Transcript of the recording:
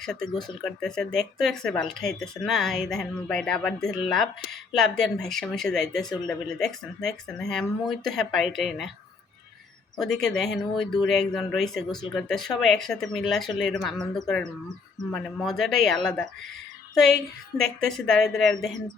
একসাথে গোসল করতেছে, দেখতেও একসে বাল ঠাইতেছে না। এই দেখেন মোবাইল আবার লাভ লাভ দেন ভাইসা মেশে যাইতেছে উল্টা বিলে, দেখছেন দেখছেন? হ্যাঁ মুই তো হ্যাঁ পারিটাই না। ওদিকে দেখেন ওই দূরে একজন রয়েছে গোসল করতে। সবাই একসাথে মিললে আসলে এরকম আনন্দ করার মানে মজাটাই আলাদা। তো এই দেখতেছি দাঁড়িয়ে দাঁড়িয়ে, আর দেখেন।